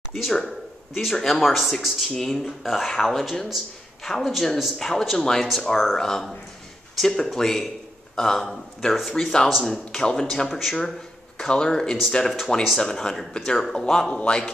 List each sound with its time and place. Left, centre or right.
0.1 s speech: centre
9.1 s speech: centre
14.1 s speech: left